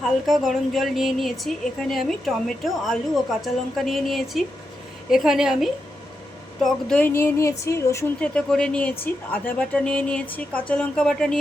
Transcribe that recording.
হালকা গরম জল নিয়ে নিয়েছি। এখানে আমি টমেটো, আলু ও কাঁচা লঙ্কা নিয়ে নিয়েছি। এখানে আমি টক দই নিয়ে নিয়েছি, রসুন থেতো করে নিয়েছি, আদা বাটা নিয়ে নিয়েছি, কাঁচা লঙ্কা বাটা নিয়ে।